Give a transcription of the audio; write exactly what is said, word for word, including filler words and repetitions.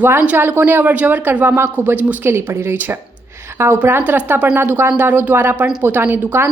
વાહન ચાલકોને અવરજવર કરવામાં ખૂબ જ મુશ્કેલી પડી રહી છે. આ ઉપરાંત રસ્તા પરના દુકાનદારો દ્વારા પણ પોતાની દુકાન.